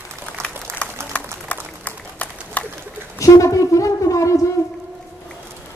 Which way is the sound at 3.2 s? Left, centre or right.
Left.